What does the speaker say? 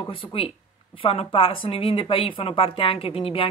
Questo qui sono i vini de Paille, fanno parte anche vini bianchi.